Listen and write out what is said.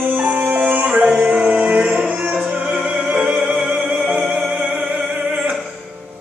River.